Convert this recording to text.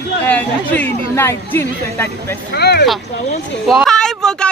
The tree in the night, jinn to enter the person. Wow. Hi, Boga.